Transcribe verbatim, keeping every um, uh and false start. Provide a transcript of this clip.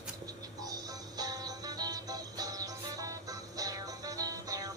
(no speech)